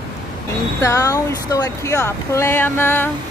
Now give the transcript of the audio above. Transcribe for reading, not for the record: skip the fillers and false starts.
Então, estou aqui, ó, plena.